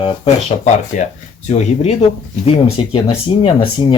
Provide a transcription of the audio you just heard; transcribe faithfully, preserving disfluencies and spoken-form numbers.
Перша партія цього гібриду. Дивимося, яке насіння. Насіння.